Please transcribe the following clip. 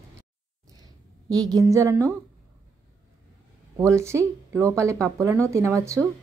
ఈ గింజలను ఒలిచి లోపలి పప్పులను తినవచ్చు.